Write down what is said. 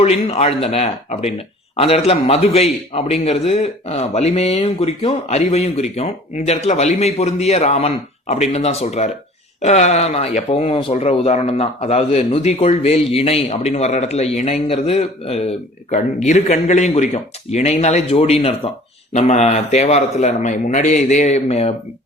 ஆழ்ந்தன அப்படின்னு. அந்த இடத்துல மதுகை அப்படிங்கிறது வலிமையையும் குறிக்கும், அறிவையும் குறிக்கும். இந்த இடத்துல வலிமை பொருந்திய ராமன் அப்படின்னு தான் சொல்றாரு. நான் எப்பவும் சொல்ற உதாரணம் தான். அதாவது நுதிகொள் வேல் இணை அப்படின்னு வர்ற இடத்துல இணைங்கிறது இரு கண்களையும் குறிக்கும். இணைனாலே ஜோடின்னு அர்த்தம். நம்ம தேவாரத்துல நம்ம முன்னாடியே இதே